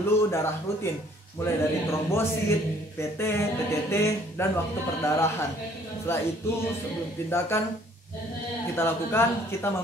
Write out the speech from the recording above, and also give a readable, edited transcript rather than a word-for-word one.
Darah rutin, mulai dari trombosit, PT, PTT, dan waktu perdarahan. Setelah itu, sebelum tindakan kita lakukan, kita